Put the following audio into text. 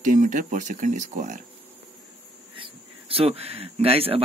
10 meter per second square. So guys, अब।